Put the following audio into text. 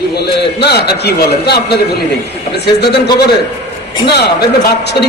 বলে না, কি বলেন না, আপনাকে বলি নেই। আপনি সেজদা দেন কবরে? না, বাৎসরিক।